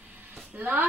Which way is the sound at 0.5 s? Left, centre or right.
Right.